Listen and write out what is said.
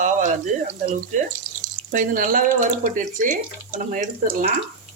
ஆகாது அந்த அளவுக்கு. இப்போ இது நல்லாவே வறுப்பட்டுடுச்சு. இப்போ நம்ம எடுத்துடலாம்.